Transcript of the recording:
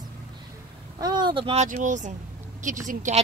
All the modules and gadgets and gadgets.